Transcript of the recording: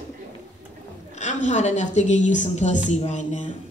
I'm hot enough to give you some pussy right now.